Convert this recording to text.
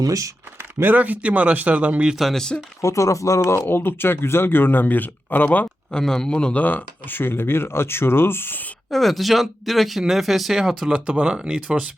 Merak ettiğim araçlardan bir tanesi. Fotoğraflarda da oldukça güzel görünen bir araba. Hemen bunu da şöyle bir açıyoruz. Evet, jant direkt NFS'yi hatırlattı bana. Need for